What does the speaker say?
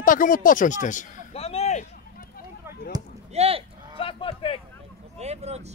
Chłopakom odpocząć też. Gramy! Czas, Bartek! Wywróć.